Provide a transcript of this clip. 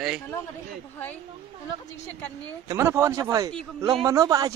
Ka long ka dei ha Bhoi. Ka long ka jingshit katne. Te mano pha wan sha Bhoi? Long mano ba ai.